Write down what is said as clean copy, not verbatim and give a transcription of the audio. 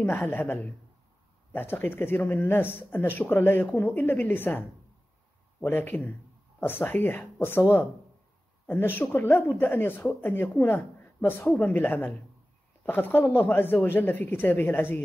مع العمل. يعتقد كثير من الناس أن الشكر لا يكون إلا باللسان، ولكن الصحيح والصواب أن الشكر لا بد أن يكون مصحوبا بالعمل. فقد قال الله عز وجل في كتابه العزيز.